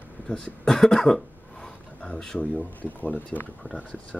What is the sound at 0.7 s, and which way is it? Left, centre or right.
Cough, centre.